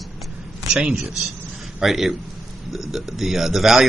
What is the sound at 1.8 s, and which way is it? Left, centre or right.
Speech, centre.